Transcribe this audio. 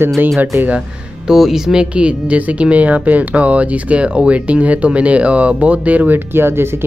नहीं हटेगा। तो इसमें कि जैसे कि मैं यहाँ पे जिसके वेटिंग है तो मैंने बहुत देर वेट किया, जैसे कि।